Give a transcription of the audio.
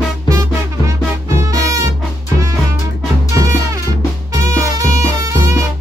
(no speech)